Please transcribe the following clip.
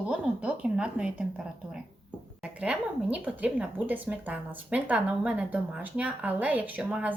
Охолонув до кімнатної температури. Для крема мені потрібна буде сметана. Сметана у мене домашня, але якщо магазин